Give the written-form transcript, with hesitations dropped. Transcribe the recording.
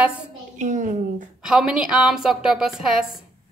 How many arms octopus has?